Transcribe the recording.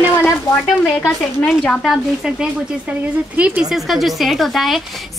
वाला bottom wear का segment, जहाँ पे आप देख सकते हैं कुछ इस तरीके से 3 पीसेस का जो सेट होता है।